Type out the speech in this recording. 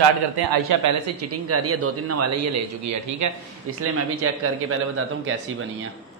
Start करते हैं। आयशा पहले से चीटिंग कर रही है, 2-3 नवाले ये ले चुकी है, ठीक है, इसलिए मैं भी चेक करके पहले बताता हूँ कैसी बनी है।